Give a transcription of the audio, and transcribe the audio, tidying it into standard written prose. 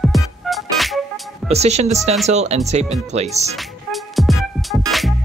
Position the stencil and tape in place.